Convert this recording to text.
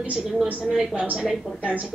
Diseños no están adecuados a la importancia.